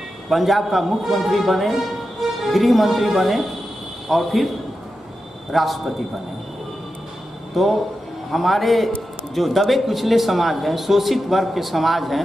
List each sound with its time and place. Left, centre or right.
0.3 s speech: centre
5.5 s speech: centre
7.5 s speech: centre